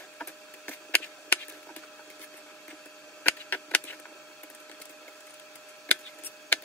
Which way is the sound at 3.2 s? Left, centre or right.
Left.